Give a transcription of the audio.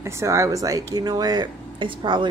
So I was like, you know what? It's probably